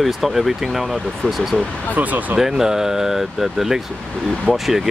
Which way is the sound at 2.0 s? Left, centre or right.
Right.